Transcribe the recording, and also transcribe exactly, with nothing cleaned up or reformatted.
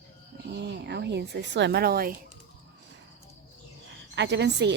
นี่เอาหินสวยๆมาโรย อาจจะเป็นสี